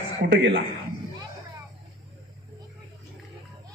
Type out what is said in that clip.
कुठं गेला?